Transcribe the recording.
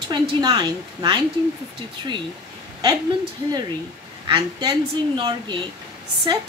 29, 1953, Edmund Hillary and Tenzing Norgay set